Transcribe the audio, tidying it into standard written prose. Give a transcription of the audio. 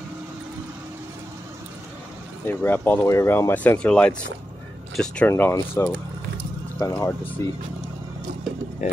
They wrap all the way around. My sensor lights just turned on, so it's kind of hard to see. And